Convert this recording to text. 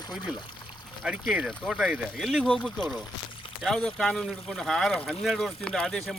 ಕೊಯ್ದಿಲ್ಲ. ಅಡಿಕೆ ಇದೆ, ತೋಟ ಇದೆ, ಎಲ್ಲಿಗೆ ಹೋಗ್ಬೇಕು ಅವರು? ಯಾವುದೋ ಕಾನೂನು ಹಿಡ್ಕೊಂಡು 6-12 ವರ್ಷದಿಂದ ಆದೇಶ.